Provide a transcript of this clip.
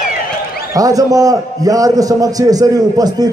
आज म यहाँहरूको समक्ष यसरी उपस्थित।